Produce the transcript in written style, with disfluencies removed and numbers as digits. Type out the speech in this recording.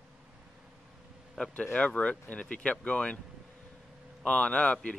Up to Everett, and if you kept going on up, you'd